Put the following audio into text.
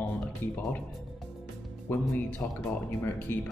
On a keyboard. When we talk about a numeric keypad,